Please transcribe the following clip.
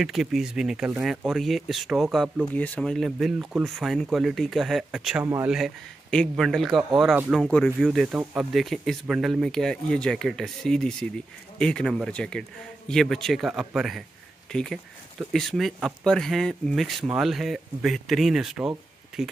के पीस भी निकल रहे हैं। और ये स्टॉक आप लोग ये समझ लें बिल्कुल फ़ाइन क्वालिटी का है, अच्छा माल है। एक बंडल का और आप लोगों को रिव्यू देता हूँ। अब देखें इस बंडल में क्या है, ये जैकेट है, सीधी सीधी एक नंबर जैकेट, ये बच्चे का अपर है, ठीक है। तो इसमें अपर है, मिक्स माल है, बेहतरीन स्टॉक, ठीक।